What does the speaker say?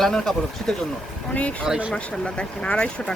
লাইনের কাপড় শীতের জন্য। অনেক সুন্দর মাশাআল্লাহ, দেখেন 250 টাকা।